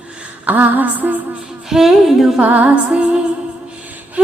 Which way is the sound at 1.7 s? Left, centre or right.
Centre.